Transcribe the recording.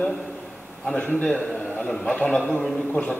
Ana shunday hali matonatli o'yinni ko'rsatdi.